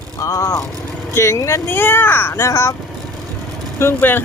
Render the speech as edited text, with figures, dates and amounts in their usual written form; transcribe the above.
อ๋อเก่งนะเนี่ยนะครับ เพิ่งเป็น